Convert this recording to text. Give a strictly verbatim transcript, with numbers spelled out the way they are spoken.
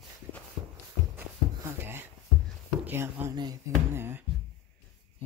Okay. Can't find anything in there.